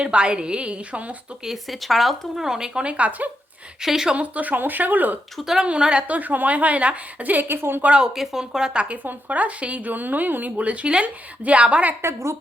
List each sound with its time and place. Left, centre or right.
0.0 s speech: right
1.5 s speech: centre
3.0 s a woman's voice: right
3.8 s speech: centre
4.1 s a woman's voice: right
5.4 s speech: centre
5.8 s speech: centre
6.1 s a woman's voice: right
7.9 s speech: centre
12.0 s a woman's voice: right